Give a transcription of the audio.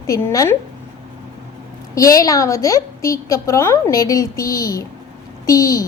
திண்ணன். ஏழாவது தீக்கப்புறம் நெடில் தீ, தீ.